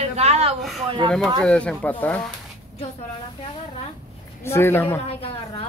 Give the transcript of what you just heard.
Tenemos que desempatar. Yo solo la fui a agarrar. No, sí, las más. Las hay que agarrar.